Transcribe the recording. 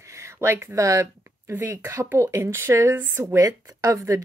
Like the couple inches width of the